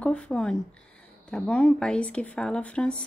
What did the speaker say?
Francofone, tá bom? Um país que fala francês.